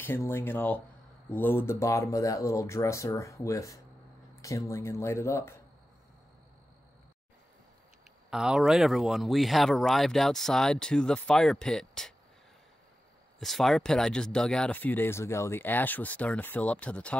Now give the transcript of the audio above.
Kindling, and I'll load the bottom of that little dresser with kindling and light it up. All right, everyone, we have arrived outside to the fire pit. This fire pit I just dug out a few days ago. The ash was starting to fill up to the top.